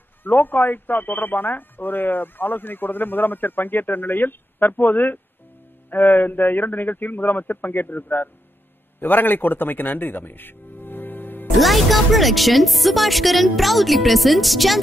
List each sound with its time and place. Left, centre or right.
0.2 s speech: left
11.5 s speech: centre